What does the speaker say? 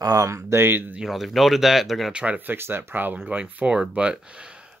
They've noted that. They're going to try to fix that problem going forward. But